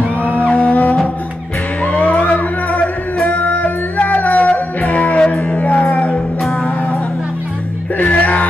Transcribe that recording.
La la la la la la.